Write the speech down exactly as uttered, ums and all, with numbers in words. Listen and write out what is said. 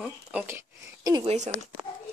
Huh? Okay. Anyways, um.